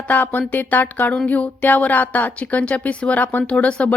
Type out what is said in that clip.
आता आपण ते ताट काढून घेऊ. त्यावर आता चिकनच्या पीसवर आपण थोडंसं.